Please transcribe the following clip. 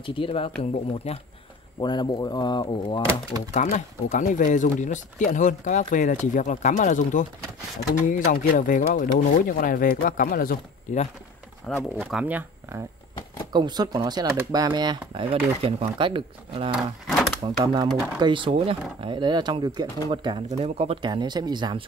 Chi tiết các bác từng bộ một nhá. Bộ này là bộ ổ cắm này, ổ cắm thì về dùng thì nó tiện hơn, các bác về là chỉ việc là cắm vào là dùng thôi. Đấy, không như cái dòng kia là về các bác phải đấu nối, nhưng con này về các bác cắm vào là dùng. Thì đây, đó là bộ ổ cắm nhá. Đấy. Công suất của nó sẽ là được 30A. Đấy, và điều khiển khoảng cách được là khoảng tầm là 1 cây số nhá. Đấy, đấy là trong điều kiện không vật cản, còn nếu mà có vật cản thì sẽ bị giảm xuống.